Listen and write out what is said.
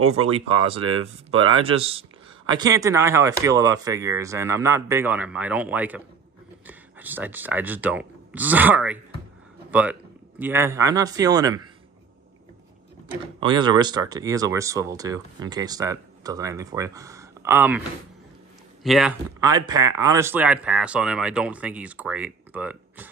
Overly positive, but I can't deny how I feel about figures, and I'm not big on him. I don't like him. I just don't. Sorry. But, yeah, I'm not feeling him. Oh, he has a wrist start, too. He has a wrist swivel, too, in case that does anything for you. Yeah, I'd pass. Honestly, I'd pass on him. I don't think he's great, but.